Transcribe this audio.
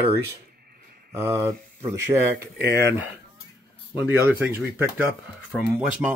Batteries for the shack, and one of the other things we picked up from Westmount